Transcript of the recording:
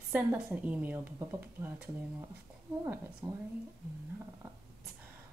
Send us an email, blah, blah, blah, blah, blah, to learn more. Of course, why not?